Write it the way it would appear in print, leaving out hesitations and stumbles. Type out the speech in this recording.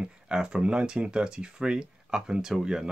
From 1933 up until